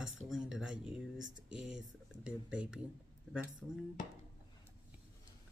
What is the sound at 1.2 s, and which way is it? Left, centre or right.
Speech, right.